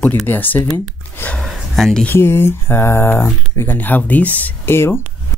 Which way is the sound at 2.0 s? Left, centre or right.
Left.